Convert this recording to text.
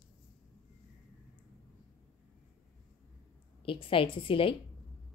एक साइड से सिलाई।